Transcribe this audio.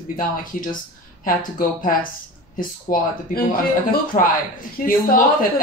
To be done. Like, he just had to go past his squad. The people, I could cry. He looked at